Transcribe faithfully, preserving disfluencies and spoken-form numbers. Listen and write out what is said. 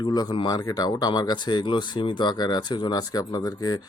এগুলো এখন market out. আমার কাছে এগুলো সীমিত আকারে আছে, ওই জন্য আজকে আপনাদেরকে।